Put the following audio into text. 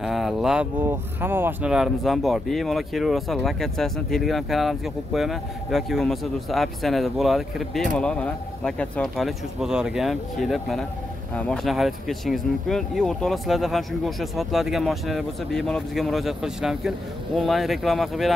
Labo, hamma mashinalarimiz ham bor. Bemalol kelaversa, lokatsiyasini Telegram kanalimizga qo'yib qo'yaman yoki bo'lmasa, do'stlar, описание da bo'ladi. Kirib bemalol mana lokatsiya orqali Chust bozoriga ham kelib, mana mashina xarid qilib ketishingiz mumkin. И o'rtoqlar, sizlarda ham shunga o'xshash sotiladigan mashinalar bo'lsa, bemalol bizga murojaat qilishingiz mumkin. Onlayn reklama qilib beramiz.